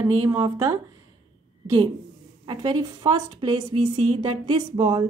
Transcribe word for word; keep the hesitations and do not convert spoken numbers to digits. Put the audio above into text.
Name of the game. At very first place we see that this ball.